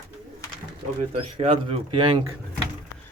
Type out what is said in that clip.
To by to świat był piękny.